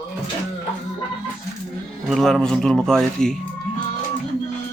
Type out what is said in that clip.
Bıdırlarımızın durumu gayet iyi.